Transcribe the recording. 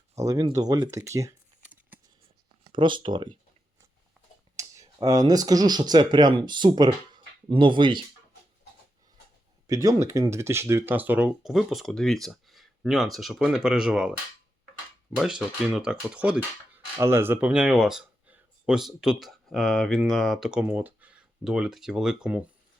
Але він доволі таки просторий. Не скажу, що це прям супер новий підйомник, він 2019 року випуску. Дивіться, нюанси, щоб ви не переживали. Бачите, от він отак от ходить, але запевняю вас, ось тут він на такому от доволі таки великому.